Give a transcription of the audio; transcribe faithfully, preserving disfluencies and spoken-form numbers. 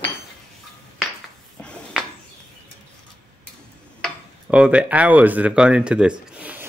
Oh, the hours that have gone into this.